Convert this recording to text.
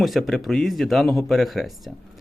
При проїзді даного перехрестя.